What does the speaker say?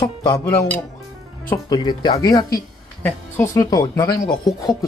ちょっと油をちょっと入れて揚げ焼き。ね、そうすると長芋がホクホク。